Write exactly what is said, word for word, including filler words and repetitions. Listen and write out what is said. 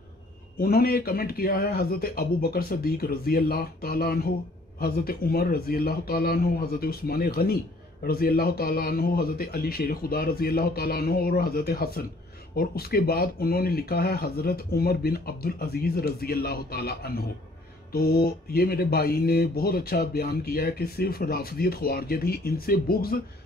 उन्होंने ये कमेंट किया है हज़रत अबू बकर सिद्दीक रज़ी अल्लाह ताला अन्हु, हज़रत उमर रज़ी अल्लाह ताला अन्हु, हज़रत उस्मान गनी रज़ी अल्लाह ताला अन्हु, हज़रत अली शेर खुदा रज़ी अल्लाह ताला अन्हु और हज़रत हसन। और उसके बाद उन्होंने लिखा है हज़रत उमर बिन अब्दुल अज़ीज़ रज़ी अल्लाह ताला अन्हु। तो ये मेरे भाई ने बहुत अच्छा बयान किया है कि सिर्फ राफिज़ियत ख़वारिजियत ही, इनसे बुग़्ज़।